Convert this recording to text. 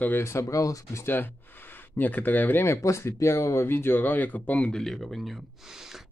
Который собрал спустя некоторое время после первого видеоролика по моделированию.